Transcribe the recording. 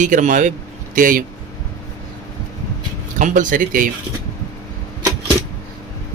சீக்கிரமாகவே தேயும், கம்பல்சரி தேயும்.